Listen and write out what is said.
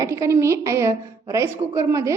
या ठिकाणी मी राईस कुकरमध्ये.